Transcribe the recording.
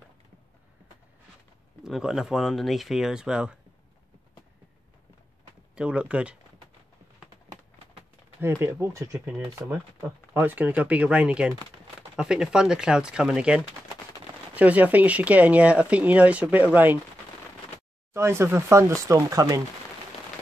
I've got another one underneath here as well. They all look good. I hear a bit of water dripping here somewhere. Oh, it's going to go bigger rain again. I think the thundercloud's coming again. Chelsea, I think you should get in, yeah. I think you know it's a bit of rain. Signs of a thunderstorm coming.